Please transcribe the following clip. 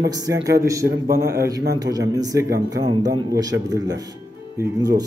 İsteyen kardeşlerim bana Ercüment Hocam Instagram kanalından ulaşabilirler. Bilginiz olsun.